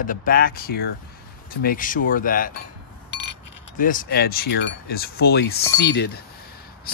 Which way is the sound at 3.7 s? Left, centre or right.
Left.